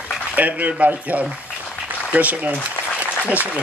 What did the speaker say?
Ernő bátyám, köszönöm, köszönöm.